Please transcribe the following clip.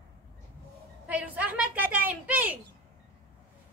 فيروز أحمد كتائم بي.